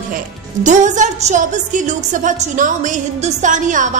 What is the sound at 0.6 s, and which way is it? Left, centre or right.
A woman's voice, right.